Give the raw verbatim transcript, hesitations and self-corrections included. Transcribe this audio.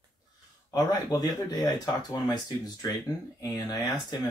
All right, well, the other day I talked to one of my students, Drayton, and I asked him